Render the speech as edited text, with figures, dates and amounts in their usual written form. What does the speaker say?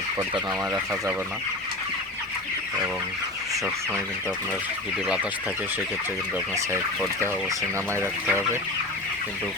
পর্দা নামায় রাখা যাবে না। এবং সবসময় কিন্তু আপনার যদি বাতাস থাকে সেক্ষেত্রে কিন্তু আপনার সাইড পর্দা অবশ্যই নামায় রাখতে হবে। কিন্তু।